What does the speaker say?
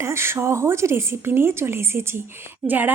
সহজ রেসিপি নিয়ে চলে এসেছি। যারা